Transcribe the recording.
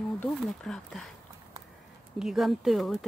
Неудобно, правда. Гигантеллы.